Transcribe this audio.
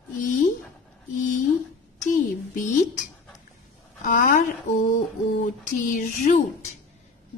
E E T, beat. R O O T, root.